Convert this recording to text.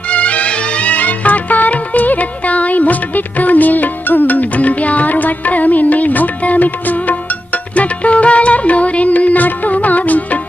കാട്ടാറിൻ തീരത്തായി മുട്ടിട്ടു നിൽക്കും നന്ദ്യാർ വട്ടമെന്നിൽ നോട്ടമിട്ടു. നട്ടുവളർന്നോരൻ നാട്ടുമാവിൻ.